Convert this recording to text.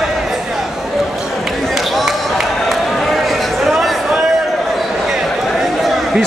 Be